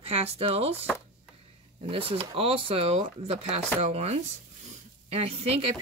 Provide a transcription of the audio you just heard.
Pastels. And this is also the pastel ones. And I think I